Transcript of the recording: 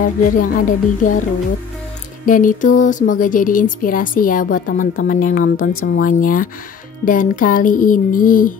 Herder yang ada di Garut. Dan itu semoga jadi inspirasi ya buat teman-teman yang nonton semuanya. Dan kali ini